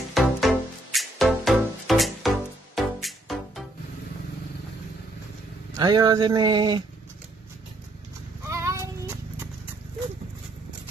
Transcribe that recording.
Ayo sini.